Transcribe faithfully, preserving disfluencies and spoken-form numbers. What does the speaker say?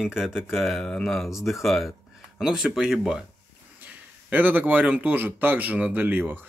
Такая, она вздыхает. Оно все погибает. Этот аквариум тоже также на доливах.